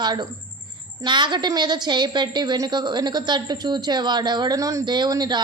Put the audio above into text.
కాడు. నాగటి మీద చేయిపెట్టి వెనుకతట్టు చూచేవాడెవడును దేవుని.